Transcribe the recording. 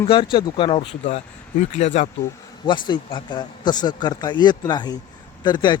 भंगारच्या दुकानावर सुद्धा विकल्या जातो. वास्तविक पाहता तसं करता येत नाही, तर त्या.